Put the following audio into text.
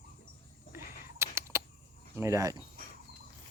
ไม่ได้